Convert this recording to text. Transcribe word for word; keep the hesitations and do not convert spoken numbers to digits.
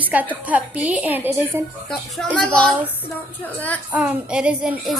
Just got the puppy, and it is in Don't show my Isabel's. Don't show that. Um, it is in.